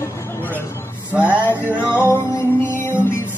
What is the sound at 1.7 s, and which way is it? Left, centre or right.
Music, left.